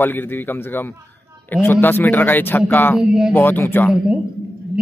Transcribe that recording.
Ball गिरती हुई कम से कम 110 मीटर का ये छक्का, बहुत ऊंचा।